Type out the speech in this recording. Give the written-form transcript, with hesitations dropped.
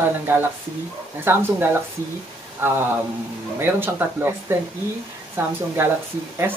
Ng Samsung Galaxy. Mayroon siyang tatlo: S10e, Samsung Galaxy.